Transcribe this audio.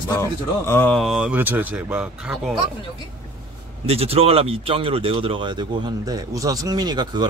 스타필드처럼? 그렇죠, 그렇죠. 막 하고. 가볼까, 그럼 여기? 근데 이제 들어가려면 입장료를 내고 들어가야 되고 하는데 우선 승민이가 그걸.